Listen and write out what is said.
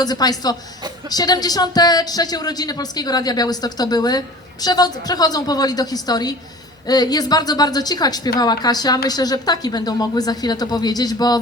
Drodzy Państwo, 73. urodziny Polskiego Radia Białystok to były. Przechodzą powoli do historii. Jest bardzo, bardzo cicho, jak śpiewała Kasia. Myślę, że ptaki będą mogły za chwilę to powiedzieć, bo